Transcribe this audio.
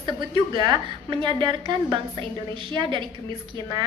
Tersebut juga menyadarkan bangsa Indonesia dari kemiskinan.